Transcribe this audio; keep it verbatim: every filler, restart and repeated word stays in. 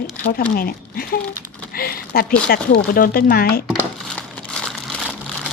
เขาทำไงเนี่ย ตัดผิดตัดถูกไปโดนต้นไม้